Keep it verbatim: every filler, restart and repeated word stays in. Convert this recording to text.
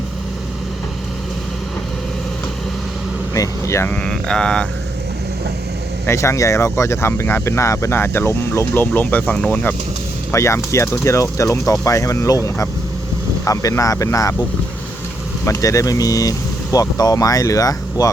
นี่อย่างอ่า ในช่างใหญ่เราก็จะทำเป็นงานเป็นหน้าเป็นหน้าจะล้มล้มล้มล้มไปฝั่งโน้นครับ พยายามเคลียร์ตรงที่เราจะล้มต่อไปให้มันโล่งครับ ทำเป็นหน้าเป็นหน้าปุ๊บ มันจะได้ไม่มีพวกตอไม้เหลือพวก